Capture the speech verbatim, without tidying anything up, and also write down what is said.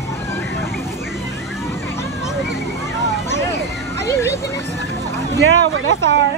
Are you using this? Yeah, that's ours.